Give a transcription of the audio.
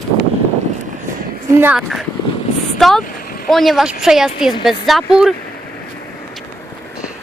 Znak stop, ponieważ przejazd jest bez zapór.